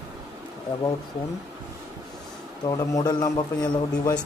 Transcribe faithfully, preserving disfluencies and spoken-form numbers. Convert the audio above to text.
About phone. ᱛᱚ ᱚᱸᱰᱮ model number ᱯᱮ ᱧᱮᱞ ᱫᱟ, ᱰᱤᱵᱷᱟᱭᱤᱥ।